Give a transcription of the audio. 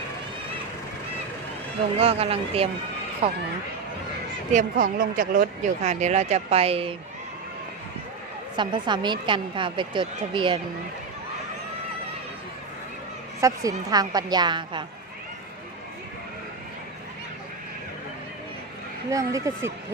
ลุงก็กำลังเตรียมของลงจากรถอยู่ค่ะ เดี๋ยวเราจะไป สรรพสามิตกันค่ะ ไปจดทะเบียน ทรัพย์สินทางปัญญาค่ะ เรื่องลิขสิทธิ์